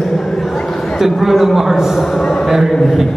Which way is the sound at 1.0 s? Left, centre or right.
Centre.